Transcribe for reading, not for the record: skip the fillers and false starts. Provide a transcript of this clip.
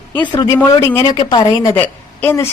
ഈ ശ്രുതിമോളോട് ഇങ്ങനെയൊക്കെ പറയുന്നത് എന്ന്.